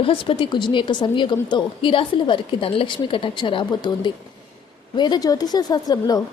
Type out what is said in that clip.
బృహస్పతి కుజుని యొక్క సంయోగంతో ఈ రాశుల వారికి ధనలక్ష్మి కటాక్ష రాబోతోంది. వేద జ్యోతిష శాస్త్రంలో